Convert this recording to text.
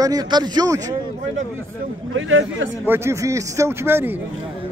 يعني قال جوج بغيتي فيه 86.